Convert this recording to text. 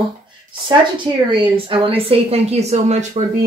Sagittarians, I want to say thank you so much for being.